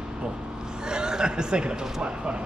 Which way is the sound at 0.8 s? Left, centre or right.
Right.